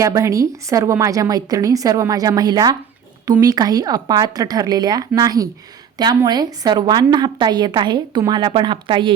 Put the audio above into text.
बहिणी, सर्व माझ्या मैत्रिणी, सर्व माझ्या महिला, तुम्ही काही अपात्र ठरलेल्या नाही. त्यामुळे सर्वांना हप्ता येत आहे, तुम्हाला पण हप्ता येईल.